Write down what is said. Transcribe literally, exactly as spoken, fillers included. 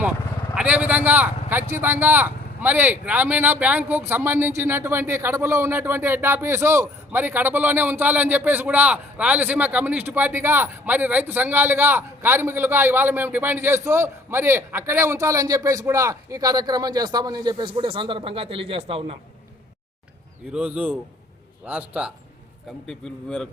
అదేవిధంగా ఖచ్చితంగా మరి గ్రామీణ బ్యాంకుకు సంబంధించినటువంటి కడపలో ఉన్నటువంటి హెడ్ ఆఫీసు మరి కడపలోనే ఉంచాలని చెప్పేసి కూడా రాయలసీమ కమ్యూనిస్టు పార్టీగా, మరి రైతు సంఘాలుగా, కార్మికులుగా ఇవాళ మేము డిమాండ్ చేస్తూ మరి అక్కడే ఉంచాలని చెప్పేసి కూడా ఈ కార్యక్రమం చేస్తామని చెప్పేసి కూడా ఈ సందర్భంగా తెలియజేస్తా ఉన్నాం. ఈరోజు రాష్ట్ర కమిటీ పిలుపు మేరకు.